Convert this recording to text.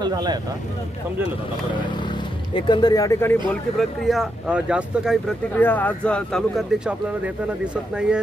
झालाय, आता समजेलच आता थोड्या वेळात. एकंदर या ठिकाणी बोलकी प्रक्रिया, जास्त काही प्रतिक्रिया आज तालुकाध्यक्ष आपल्याला देताना दिसत नाहीये.